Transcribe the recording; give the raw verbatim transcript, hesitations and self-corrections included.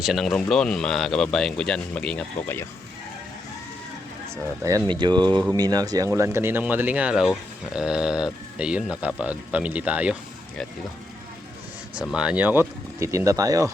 Siya ng Romblon, mga kababayan ko dyan, mag-ingat po kayo. So ayan, medyo humina kasi ang ulan kaninang madaling araw. At ayun, nakapagpamili tayo. At dito, samahan niyo ako, titinda tayo.